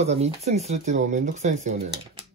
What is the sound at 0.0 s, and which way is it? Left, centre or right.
Speech, right.